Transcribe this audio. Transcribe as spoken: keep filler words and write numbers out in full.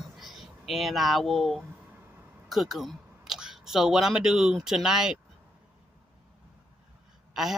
And I will cook 'em. So what I'm gonna do tonight, I have.